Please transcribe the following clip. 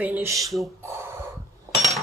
Finished look.